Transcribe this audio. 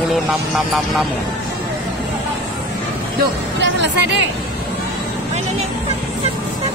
6666. Duh, udah selesai deh.